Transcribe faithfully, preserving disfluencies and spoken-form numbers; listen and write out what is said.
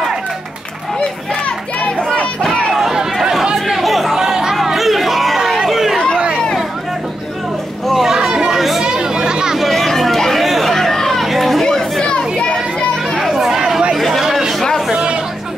You suck, Dave.